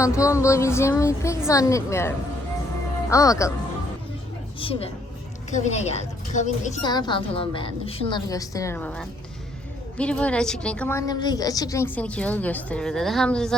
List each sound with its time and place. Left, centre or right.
0.0 s a woman's voice: centre
4.6 s a woman's voice: centre